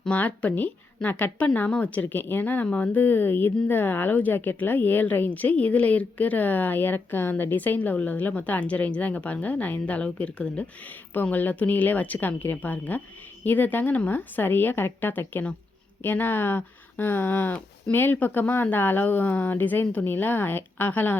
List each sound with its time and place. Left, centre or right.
0.0 s speech: centre